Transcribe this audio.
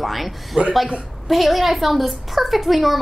line. Right. Like, Haley and I filmed this perfectly normal.